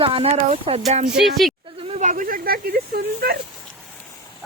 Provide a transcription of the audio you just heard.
जाणार आहोत सध्या आमच्या. तर तुम्ही बघू शकता किती सुंदर.